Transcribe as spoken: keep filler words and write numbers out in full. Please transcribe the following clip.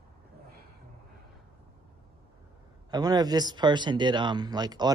I wonder if this person did um like.